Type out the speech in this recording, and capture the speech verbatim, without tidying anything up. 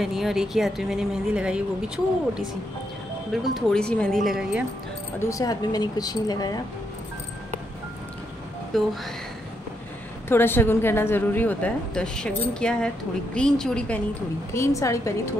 पहनी है और एक ही हाथ में मैंने मेहंदी लगाई है, वो भी छोटी सी, बिल्कुल थोड़ी सी मेहंदी लगाई है, और दूसरे हाथ में मैंने कुछ नहीं लगाया। तो थोड़ा शगुन करना ज़रूरी होता है, तो शगुन किया है। थोड़ी ग्रीन चूड़ी पहनी, थोड़ी ग्रीन साड़ी पहनी, थोड़ी।